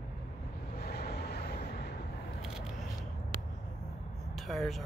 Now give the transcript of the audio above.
Tires are